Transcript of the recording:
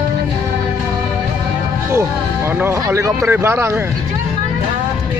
Ono helikopter barang.